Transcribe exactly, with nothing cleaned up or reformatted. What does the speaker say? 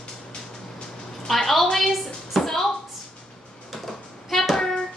I always salt, pepper,